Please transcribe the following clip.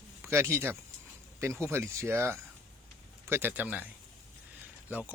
เพื่อที่จะ เป็นผู้ผลิตเชื้อ เพื่อจัดจำหน่าย เรา